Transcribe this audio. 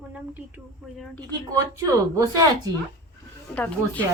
ওর নাম টিটু, ওই জন্য টিটু। কি করছো? বসে আছি, বসে।